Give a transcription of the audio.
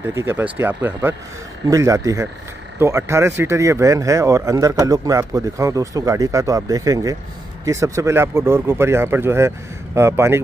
की कैपेसिटी आपको यहाँ पर मिल जाती है। तो 18 सीटर ये वैन है और अंदर का लुक मैं आपको दिखाऊं दोस्तों गाड़ी का, तो आप देखेंगे कि सबसे पहले आपको डोर के ऊपर यहाँ पर जो है पानी की